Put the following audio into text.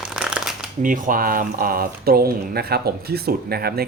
มีความตรงนะครับผมที่สุดนะครับใน